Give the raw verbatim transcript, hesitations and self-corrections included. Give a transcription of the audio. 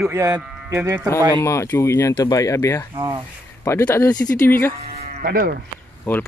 Yang yang, yang terbaik. Alamak, curinya yang terbaik habis lah. Ha. Pak dia tak ada C C T V ke? Tak ada. Oh,